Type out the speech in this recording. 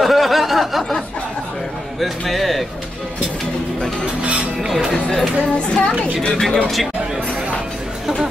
Where's my egg? Thank you. No, it is there. It's in his tummy. It will become chicken.